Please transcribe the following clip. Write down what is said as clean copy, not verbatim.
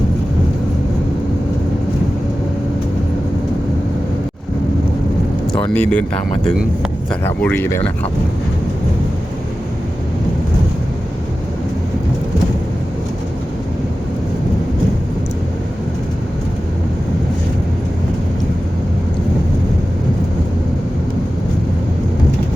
ตอนนี้เดินทางมาถึงสระบุรีแล้วนะครับ